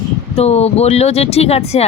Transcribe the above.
তো বললো যে ঠিক আছে।